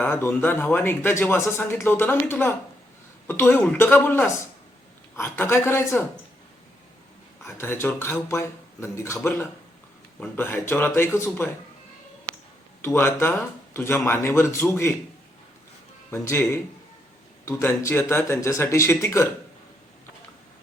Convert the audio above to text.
दोनदा न्हावा आणि एकदा जेव्हा असं सांगितलं होतं ना मी तुला, मग तू हे उलट का बोललास? आता काय करायचं? आता ह्याच्यावर काय उपाय? नंदी घाबरला, म्हणतो ह्याच्यावर आता एकच उपाय, तू आता तुझ्या मानेवर जू घे, म्हणजे तू त्यांची आता त्यांच्यासाठी शेती कर.